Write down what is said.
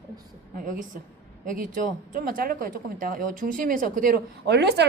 없어. 어, 여기 있어. 여기 있죠. 좀만 자를 거예요. 조금 있다가 요 중심에서 그대로 얼레.